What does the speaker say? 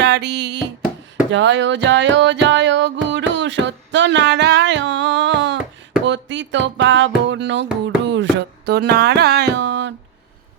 জয় জয় জয় গুরু সত্যনারায়ণ, পতিত পাবন গুরু সত্যনারায়ণ।